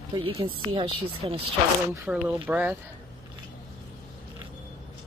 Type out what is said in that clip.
But you can see how she's kind of struggling for a little breath.